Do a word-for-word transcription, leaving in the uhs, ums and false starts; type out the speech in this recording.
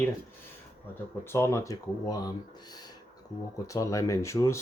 Ở cho của cho nó chỉ của của của cho lemon juice.